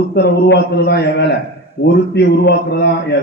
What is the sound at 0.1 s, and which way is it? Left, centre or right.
A man's voice, left.